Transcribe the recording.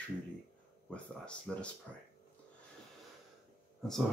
Truly with us. Let us pray. And so,